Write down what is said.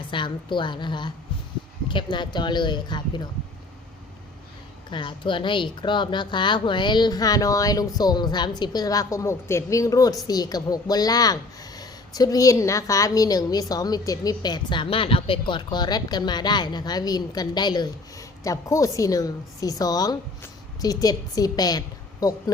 สามตัวนะคะ แคปหน้าจอเลยค่ะพี่น้อง ค่ะทวนให้อีกรอบนะคะ หวยฮานอยลุงส่ง 30 พฤษภาคม 67 วิ่งรูด 4 กับ 6 บนล่าง ชุดวินนะคะ มี 1 มี 2 มี 7 มี 8 สามารถเอาไปกอดคอรัดกันมาได้นะคะ วินกันได้เลย จับคู่ 41 42 47 48 6